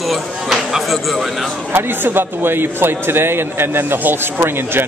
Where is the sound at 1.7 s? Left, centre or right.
Right.